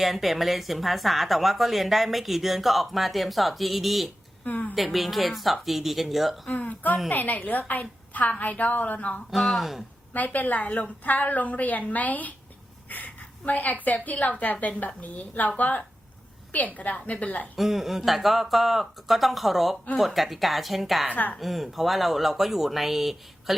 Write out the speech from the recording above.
ยนเปลี่ยนมาเรียนศิลปภาษา แต่ว่าก็เรียนได้ไม่กี่เดือนก็ออกมาเตรียมสอบ GED เด็ก BNK สอบ GED กันเยอะ ก็ไหนๆเลือกไอทางไอดอลแล้วเนาะก็ไม่เป็นไรลงถ้าโรงเรียนไม่ accept ที่เราจะเป็นแบบนี้ เราก็เปลี่ยนก็ได้ไม่เป็นไร แต่ก็ต้องเคารพกฎกติกาเช่นกัน ค่ะ เพราะว่าเราก็อยู่ในเขา